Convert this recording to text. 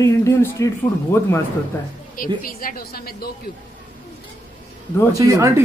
Indian street food बहुत मस्त होता है। एक पिज्जा डोसा में 2 क्यूब। दो। अच्छा, ये आंटी।